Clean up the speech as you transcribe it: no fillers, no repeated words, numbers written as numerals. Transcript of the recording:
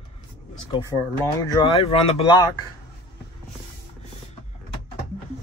Let's go for a long drive around the block.